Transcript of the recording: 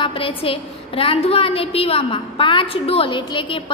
વાપરે છે. રાંધવા અને પીવામાં 5 ડોલ એટલે કે